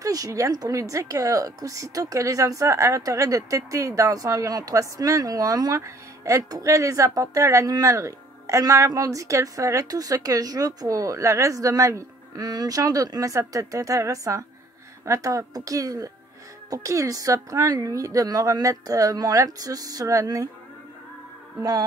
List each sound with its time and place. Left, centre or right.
0.0 s a woman's voice: right